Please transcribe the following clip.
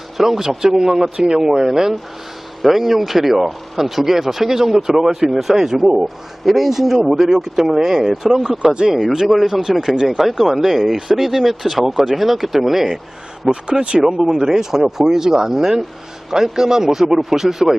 트렁크 적재 공간 같은 경우에는 여행용 캐리어 한 2개에서 3개 정도 들어갈 수 있는 사이즈고, 1인 신조 모델이었기 때문에 트렁크까지 유지관리 상태는 굉장히 깔끔한데 3D 매트 작업까지 해놨기 때문에 뭐 스크래치 이런 부분들이 전혀 보이지가 않는 깔끔한 모습으로 보실 수가.